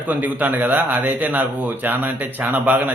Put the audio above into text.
దిగుతాడు కదా, అదైతే నాకు చాలా అంటే చాలా బాగా.